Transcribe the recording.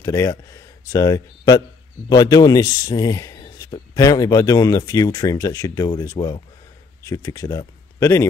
It out. So, but by doing this, apparently by doing the fuel trims, that should do it as well. Should fix it up. But anyway.